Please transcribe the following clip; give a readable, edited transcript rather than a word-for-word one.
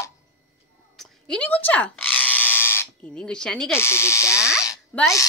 इन्हीं गुस्सा, इन्हीं गुस्सा नहीं करते बेटा, बस।